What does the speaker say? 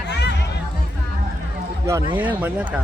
สุดยอดแฮงบรรยากาศ